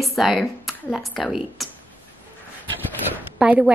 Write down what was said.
So let's go eat. By the way,